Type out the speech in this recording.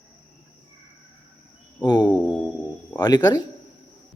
ओ, आली का रे?